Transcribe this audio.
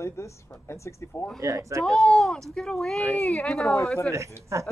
Played this from N64? Yeah, exactly. Don't give it away. I know. It's